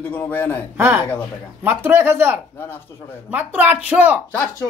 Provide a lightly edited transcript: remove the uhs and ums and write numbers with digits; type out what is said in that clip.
যদি কোনো ভাইয়া নেয়, হ্যাঁ। 1000 টাকা। মাত্র 1000? না, 800 টাকা। মাত্র 800। 700।